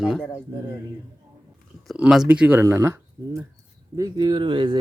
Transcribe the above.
মাছ বিক্রি করেন না? না? না, বিক্রি করে এই যে।